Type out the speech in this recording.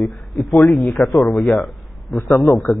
И по линии которого я в основном как